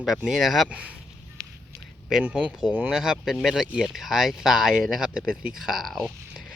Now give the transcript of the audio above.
แบบนี้นะครับ เป็นผงๆนะครับ เป็นเม็ดละเอียดคล้ายทรายนะครับ แต่เป็นสีขาว